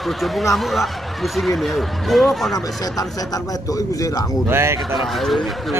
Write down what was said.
Bojomu ngamuk lah mesti ngene ayo. Oh, kon ambek setan-setan wedok iku sih lak ngono. Weh, kita Nah, iku.